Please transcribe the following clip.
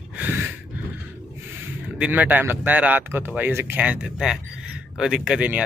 दिन में टाइम लगता है, रात को तो भाई ऐसे खींच देते हैं, कोई दिक्कत ही नहीं।